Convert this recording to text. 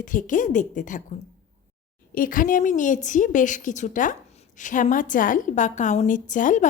থেকে দেখতে থাকুন। এখানে আমি নিয়েছি বেশ কিছুটা শ্যামা চাল বা কাউনের চাল বা।